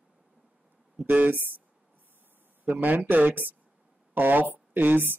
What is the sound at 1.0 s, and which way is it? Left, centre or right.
Speech, right.